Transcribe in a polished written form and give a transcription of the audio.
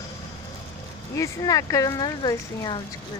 Yesinler, karınları doysun yavrucuklarım.